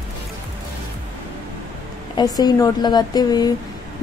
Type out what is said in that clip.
ऐसे ही नोट लगाते हुए।